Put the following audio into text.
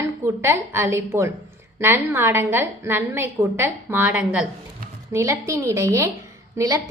கூட்டல் அலிபோல். நன்மாடங்கள் நன்மை கூட்டல் மாடங்கள். நிலத்தினிடையே.